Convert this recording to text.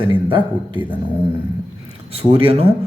ಹುಟ್ಟಿದನು. ಸೂರ್ಯನು.